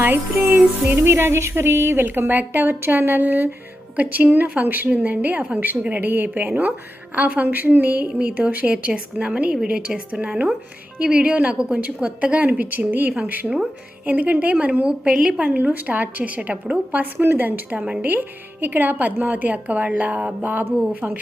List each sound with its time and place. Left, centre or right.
0.0 s speech: right
0.9 s a woman's voice: right
5.9 s a woman's voice: right; by 15.3 s centre
15.3 s a woman's voice: right
17.7 s a woman's voice: right
18.0 s a woman's voice: right